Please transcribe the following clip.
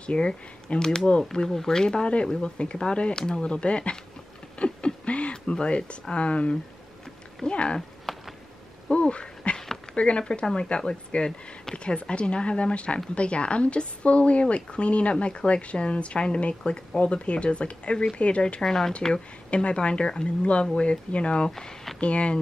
Here, and we will worry about it. We will think about it in a little bit. But yeah. Ooh, we're gonna pretend like that looks good because I do not have that much time. But yeah, I'm just slowly like cleaning up my collections, trying to make like all the pages, like every page I turn onto in my binder, I'm in love with, you know, and